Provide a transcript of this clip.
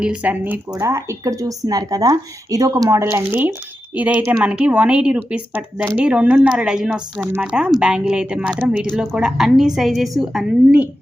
Bangles అన్నీ కూడా ఇక్కడ చూస్తున్నారు కదా, ఇది ఒక మోడల్ అండి. ఇదైతే మనకి 180 రూపీస్ పడుతుందండి. 2.5 డజన్ వస్తుంది అనమాట బ్యాంగిల్ అయితే మాత్రం. వీటిలో కూడా అన్ని సైజెస్ అన్ని.